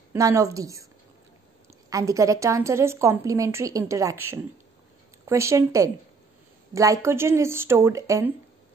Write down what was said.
None of these. And the correct answer is complementary interaction. Question 10. Glycogen is stored in?